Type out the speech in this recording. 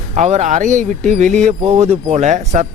அவர் அறையை விட்டு வெளியே போவது போல.